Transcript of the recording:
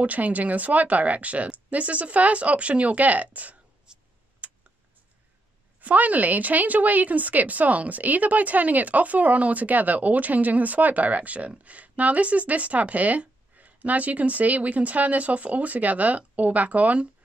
Or changing the swipe direction. This is the first option you'll get. Finally, change the way you can skip songs, either by turning it off or on altogether or changing the swipe direction. Now this is this tab here, and as you can see, we can turn this off altogether or back on.